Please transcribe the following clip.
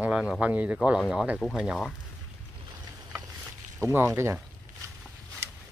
Lên mà phân như có lọn nhỏ này cũng hơi nhỏ, cũng ngon cả nhà.